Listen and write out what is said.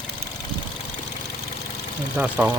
มาสด้า 2